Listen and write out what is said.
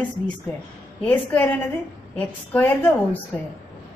B square. A square என்னது? X square the whole square.